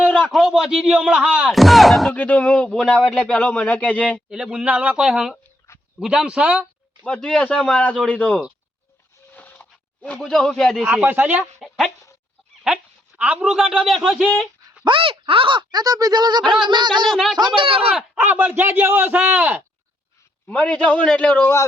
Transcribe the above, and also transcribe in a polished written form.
રાખડો બોધી દ્યો હમણાં હાલ. નતું કીધું હું બુન આવે એટલે પેલો મને કહેજે. એટલે બુનના હાલવા કોઈ ગુદામ છે? બધું હશે મારા જોડી તો. હું ગુજો હું ફેદી છે. આ કોઈ સાલ્યા હેટ હેટ, આબરૂ કાઢવા બેઠો છે. ભાઈ, હા, એ તો પીધેલો છે, પણ અરે તમે તને ના ખબર પડે, આ બળધ્યા જેવો છે. મરી જવું ને એટલે રોવા.